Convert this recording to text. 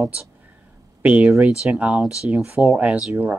be reaching out in full as usual.